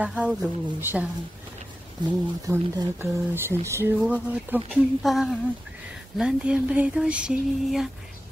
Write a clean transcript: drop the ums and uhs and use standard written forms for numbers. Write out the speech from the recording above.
道路上，牧童的歌声是我同伴，蓝天配朵夕阳。